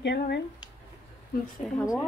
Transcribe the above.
Ya lo veo. No sé cómo se